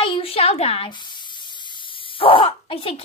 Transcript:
You shall die. I said.